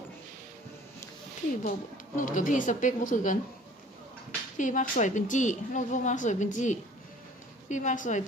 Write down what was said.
พี่บอกนุชกับพี่สเปคบ่คือกัน พี่มักสวยเป็นจี้นุชบ่มักสวยเป็นจี้ พี่มักสวย